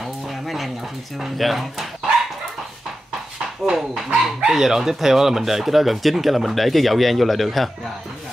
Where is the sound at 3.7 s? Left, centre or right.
Centre.